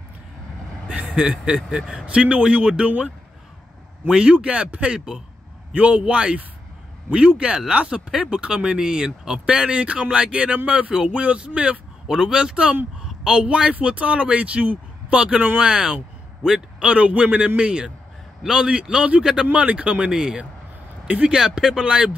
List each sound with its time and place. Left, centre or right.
0.8 s speech: right
4.1 s speech: right
10.9 s speech: centre
12.1 s speech: centre
20.1 s speech: centre
21.4 s speech: centre